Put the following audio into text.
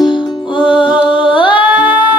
Oh.